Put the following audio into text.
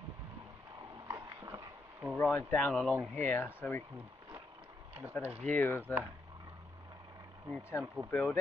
We'll ride down along here so we can get a better view of the new temple building.